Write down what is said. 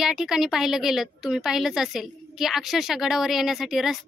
या ठिकाणी पाहिलं गेलं, तुम्ही पाहिलंच असेल की अक्षरशः गडावर येण्यासाठी रस्ता.